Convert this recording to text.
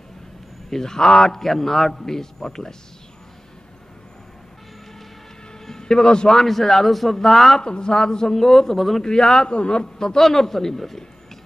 His heart cannot be spotless. Jiva Goswami says, Adau Shraddha, tata sadhu sango, tata bhajan kriya, tata anartha nivriti.